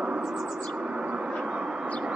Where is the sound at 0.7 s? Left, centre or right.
Right.